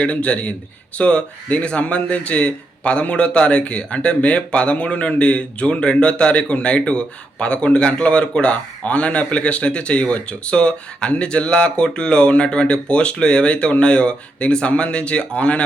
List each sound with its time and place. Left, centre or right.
0.0 s speech: left